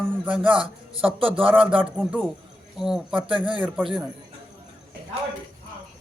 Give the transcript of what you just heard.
విధంగా సప్త ద్వారాలు దాటుకుంటూ ప్రత్యేకంగా ఏర్పాటు చేయను.